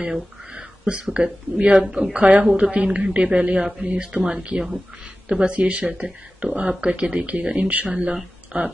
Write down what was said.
हो उस वक्त, या खाया हो तो 3 घंटे पहले आपने इस्तेमाल किया हो, तो बस ये शर्त है। तो आप करके देखिएगा, इंशाअल्लाह आप।